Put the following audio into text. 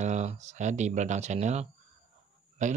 Saya di Baladang Channel. Baiklah.